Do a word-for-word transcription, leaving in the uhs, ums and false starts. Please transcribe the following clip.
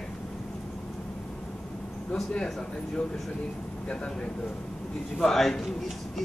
Because there has an N G O questioning Tiatan Rental. No, I think this this.